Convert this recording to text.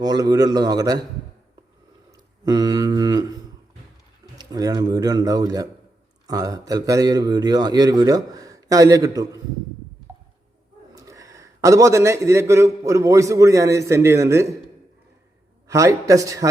ഫോണിൽ വീഡിയോ ഉണ്ടോ നോക്കട്ടെ. മലയാളം വീഡിയോ ഉണ്ടാവില്ല. തൽക്കാലം ഈ ഒരു വീഡിയോ ഞാൻ അതിലേക്ക് ഇട്ടു. അതുപോലെ തന്നെ ഇതിലേക്കൊരു വോയിസ് കൂടി ഞാൻ സെൻഡ് ചെയ്യുന്നുണ്ട്. Hi test.